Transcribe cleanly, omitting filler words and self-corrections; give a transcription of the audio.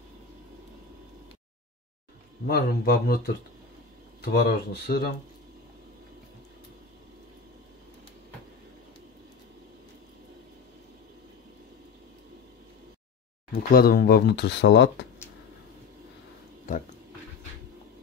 Мажем вовнутрь творожным сыром. Выкладываем вовнутрь салат. Так.